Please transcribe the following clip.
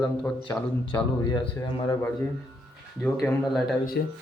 તો ચાલુ ને ચાલુ રહ્યા છે અમારા વાડીએ. જો કે હમણાં લાઇટ આવી છે.